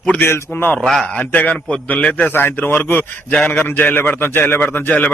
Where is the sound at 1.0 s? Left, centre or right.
Left.